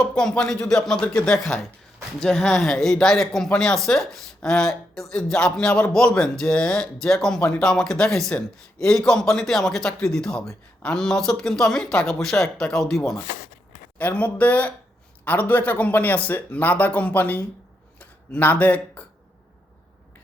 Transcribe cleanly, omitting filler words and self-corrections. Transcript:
Company যদি আপনাদেরকে দেখায় যে হ্যাঁ হ্যাঁ এই ডাইরেক্ট কোম্পানি আছে, আপনি আবার বলবেন যে যে কোম্পানিটা আমাকে দেখাইছেন এই কোম্পানিতে আমাকে চাকরি দিতে হবে, আর নচেত কিন্তু আমি টাকা পয়সা এক টাকাও দিব না। এর মধ্যে আরও দু একটা কোম্পানি আছে, নাদা কোম্পানি, নাদেক।